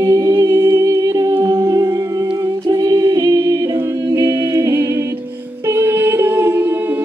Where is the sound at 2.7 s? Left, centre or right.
Right.